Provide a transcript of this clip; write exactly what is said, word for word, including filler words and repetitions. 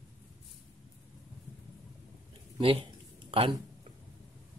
Nih kan.